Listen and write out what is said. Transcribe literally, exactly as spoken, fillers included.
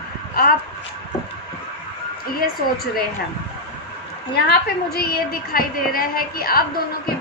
आप ये सोच रहे हैं। यहाँ पे मुझे ये दिखाई दे रहा है कि आप दोनों के।